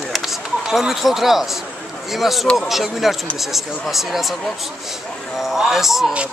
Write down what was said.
არის. ჩვენ ვითხოვთ რას? იმას, რომ შეგვინარჩუნდეს ეს ხელფასი, რაც გვაქვს, ეს.